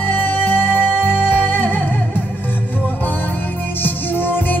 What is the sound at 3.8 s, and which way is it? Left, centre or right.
Music, left.